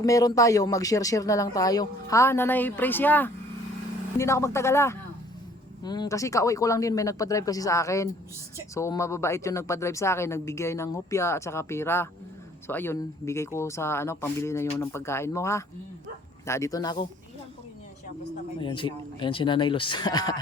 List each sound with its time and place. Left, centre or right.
0.0 s speech: centre
18.6 s speech: centre